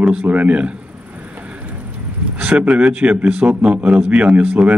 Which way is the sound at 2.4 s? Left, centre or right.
Right.